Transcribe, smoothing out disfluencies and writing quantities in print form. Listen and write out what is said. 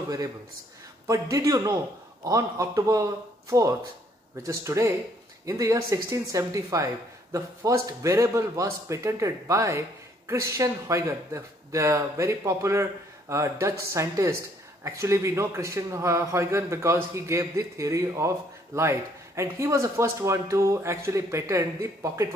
Wearables. But did you know on October 4th, which is today, in the year 1675, the first wearable was patented by Christiaan Huygens, the very popular Dutch scientist. Actually, we know Christiaan Huygens because he gave the theory of light, and he was the first one to actually patent the pocket.